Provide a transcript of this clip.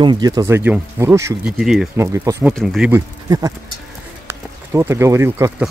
Где-то зайдем в рощу, где деревьев много, и посмотрим грибы. Кто-то говорил, как-то.